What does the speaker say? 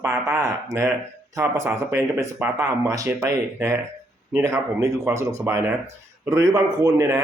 ปาตานะฮะถ้าภาษาสเปนก็เป็นสปาตามาเชเต้นะฮะนี่นะครับผมนี่คือความสะดวกสบายนะ หรือบางคนเนี่ยนะ